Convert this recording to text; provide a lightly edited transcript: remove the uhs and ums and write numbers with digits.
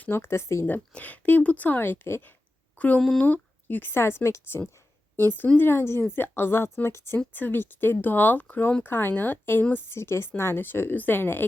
Noktasıydı. Ve bu tarifi kromunu yükseltmek için, insülin direncinizi azaltmak için tabii ki de doğal krom kaynağı elma sirkesinden de şöyle üzerine.